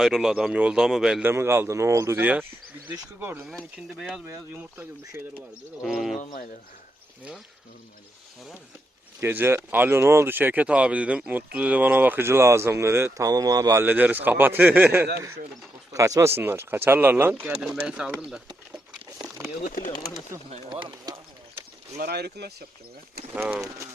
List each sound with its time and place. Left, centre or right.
0.0 s speech: centre
1.2 s speech: right
2.2 s speech: right
3.8 s speech: centre
4.5 s speech: right
5.8 s speech: centre
9.2 s speech: right
13.1 s speech: right
13.8 s speech: right
15.9 s speech: right
16.3 s speech: right; by 18.4 s centre
19.9 s speech: left
20.7 s speech: right
23.6 s speech: right